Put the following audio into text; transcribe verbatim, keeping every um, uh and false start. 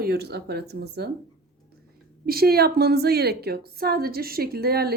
Koyuyoruz aparatımızın. Bir şey yapmanıza gerek yok. Sadece şu şekilde yerleştiriyoruz.